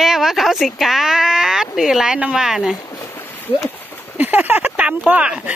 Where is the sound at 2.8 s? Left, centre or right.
Left.